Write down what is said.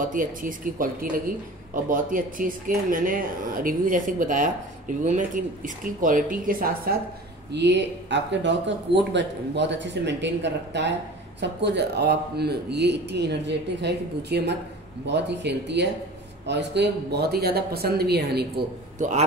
बहुत ही अच्छी इसकी क्वालिटी लगी और बहुत ही अच्छी इसके मैंने रिव्यू जैसे बताया रिव्यू में कि इसकी क्वालिटी के साथ साथ ये आपके डॉग का कोट बहुत अच्छे से मेंटेन कर रखता है सब कुछ। आप ये इतनी एनर्जेटिक है कि पूछिए मत, बहुत ही खेलती है और इसको ये बहुत ही ज़्यादा पसंद भी है हनी को। तो आप।